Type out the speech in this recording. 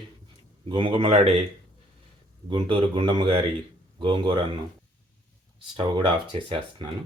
గుమగుమలాడే గుంటూరు గుండమ్మ గారి గోంగూర అన్నం స్టవ్ కూడా ఆఫ్ చేసేస్తున్నాను.